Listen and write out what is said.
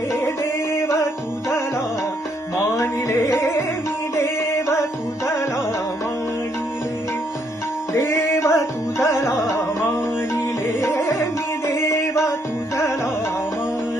देव तुझला मानिले, मी देव तुझला मानिले, देव तुझला मानिले, मी देव तुझला.